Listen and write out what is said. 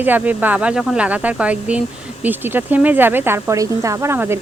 যাবে বা আবার যখন লাগাতার কয়েকদিন বৃষ্টিটা থেমে যাবে, তারপরেই কিন্তু আবার আমাদের।